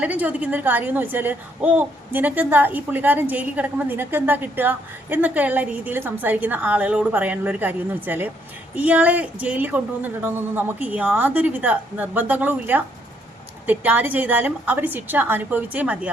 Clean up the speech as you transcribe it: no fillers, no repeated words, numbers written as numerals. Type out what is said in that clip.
പലരും ചോദിക്കുന്ന ഒരു കാര്യം എന്ന് വെച്ചാൽ, ഓ നിനക്കെന്താ ഈ പുള്ളിക്കാരൻ ജയിലിൽ കിടക്കുമ്പോൾ നിനക്കെന്താ കിട്ടുക എന്നൊക്കെയുള്ള രീതിയിൽ സംസാരിക്കുന്ന ആളുകളോട് പറയാനുള്ള ഒരു കാര്യം എന്ന് വെച്ചാൽ, ഇയാളെ ജയിലിൽ കൊണ്ടുവന്നിടണമെന്നൊന്നും നമുക്ക് യാതൊരുവിധ നിർബന്ധങ്ങളും ഇല്ല. തെറ്റാര് ചെയ്താലും അവർ ശിക്ഷ അനുഭവിച്ചേ മതിയാവും.